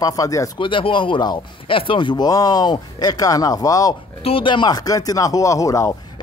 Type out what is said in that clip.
Para fazer as coisas é Rua Rural. É São João, é Carnaval, tudo é marcante na Rua Rural.